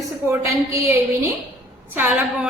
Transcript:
పోవటానికి ఇవిని చాలా బాగుంటాయి.